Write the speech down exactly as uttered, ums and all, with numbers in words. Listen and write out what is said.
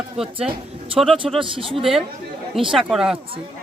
করছে, ছোট ছোট শিশুদের নেশা করা হচ্ছে।